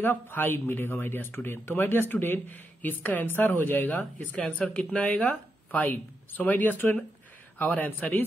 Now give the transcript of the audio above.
5 मिलेगा my dear student. तो my dear student इसका आंसर हो जाएगा, इसका आंसर कितना आएगा 5। So my dear student our answer is।